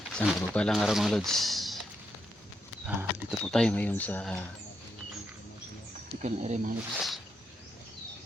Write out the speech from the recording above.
Isang mapagpalang araw, mga lods. Dito po tayo ngayon sa critical area, mga lods.